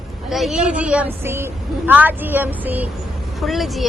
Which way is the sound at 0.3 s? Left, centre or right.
Centre.